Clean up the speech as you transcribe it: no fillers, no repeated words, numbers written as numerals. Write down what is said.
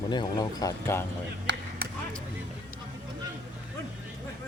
วันนี้ของเราขาดกลางเลย